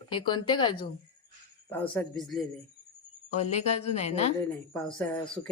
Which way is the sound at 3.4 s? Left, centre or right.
Centre.